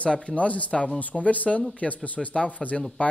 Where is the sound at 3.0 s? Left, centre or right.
Left.